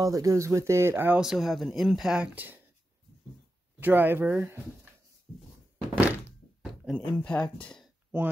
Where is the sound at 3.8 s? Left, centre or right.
Right.